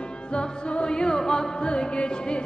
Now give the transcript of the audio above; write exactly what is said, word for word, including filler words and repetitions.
Zap suyu aktı geçti.